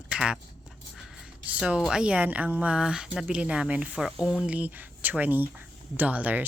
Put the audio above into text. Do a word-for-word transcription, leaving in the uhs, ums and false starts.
Cap. So, ayan ang ma nabili namin for only twenty dollars.